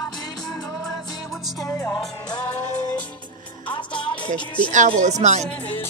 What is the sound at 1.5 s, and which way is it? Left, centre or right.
Music, centre.